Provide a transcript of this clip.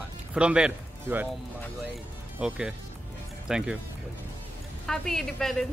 From where you are? From UAE. Okay, thank you. Happy Independence.